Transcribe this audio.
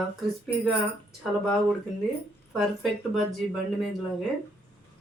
క్రిస్పీగా చాలా బాగా ఉడికింది. పర్ఫెక్ట్ బజ్జీ బండి మీద లాగే.